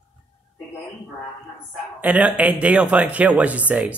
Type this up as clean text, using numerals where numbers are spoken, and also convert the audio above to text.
The game room himself. And they don't fucking care what you say.